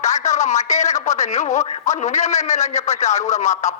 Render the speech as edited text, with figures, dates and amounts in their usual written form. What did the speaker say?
ట్రాక్టర్ల మట్టి వేయలేకపోతే నువ్వు మరి నువ్వేం ఎమ్మెల్యే అని చెప్పేసి అడుగుడం మా తప్పు.